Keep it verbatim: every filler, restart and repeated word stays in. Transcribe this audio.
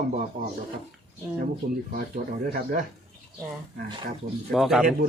ต้องบอกออกหรอกครับเดี๋ยวพวกผมจะขอจดเอาเด้อครับเด้อ จ้ะ อ่าครับผม บอกครับ ได้เฮ็ดบุญ